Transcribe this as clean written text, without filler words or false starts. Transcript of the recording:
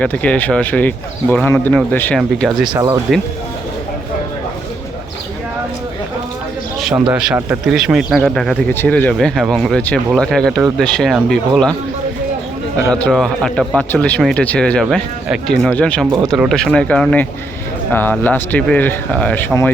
থেকে সরাসরি বোরহানউদ্দিনের উদ্দেশ্যে এমভি গাজী সালাউদ্দিন সন্ধ্যা 7টা 30 মিনিট নাগাদ ঢাকা থেকে ছেড়ে যাবে। এবং রয়েছে ভোলা খেয়াঘাটের উদ্দেশ্যে এমভি ভোলা রাত্র 8টা 45 মিনিটে ছেড়ে যাবে। একটি নৌযান সম্ভবত রোটেশনের কারণে লাস্ট ট্রিপের সময়।